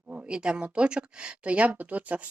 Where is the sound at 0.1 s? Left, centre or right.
Right.